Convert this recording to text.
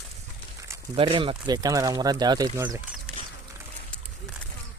ಬರ್ರಿ ಮತ್ತೆ ಬೇಕಂದ್ರೆ ನಮ್ಮೂರ ದೇವತೆ ಐತಿ ನೋಡ್ರಿ.